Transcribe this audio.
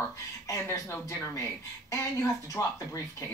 And there's no dinner made. And you have to drop the briefcase.